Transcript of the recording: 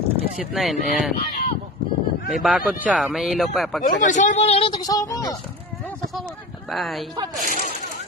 Exit 9, ayan. May bakod siya, may ilaw pa pag sa gabi. Bye.